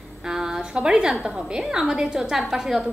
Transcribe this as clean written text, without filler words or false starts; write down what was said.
সবারই জানতে হবে। আমাদের চারপাশে যত।